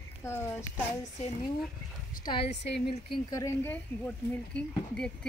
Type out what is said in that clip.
Style से, new style से milking करेंगे, गोट मिल्किंग देखते।